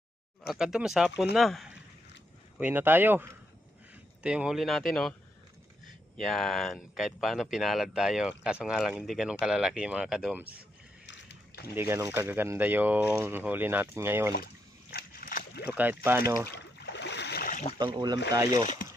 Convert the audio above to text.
Mga kadoms, hapon na. Uwi na tayo. Ito yung huli natin, oh. Yan, kahit paano pinalad tayo. Kaso nga lang, hindi ganun kalalaki, mga kadoms. Hindi ganun kagaganda yung huli natin ngayon. Pero kahit paano, pang-ulam tayo.